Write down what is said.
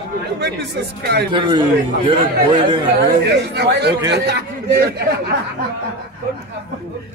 Maybe subscribe. Until we get it boiling again. Okay.